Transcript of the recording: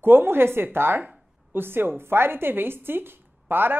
Como resetar o seu Fire TV Stick para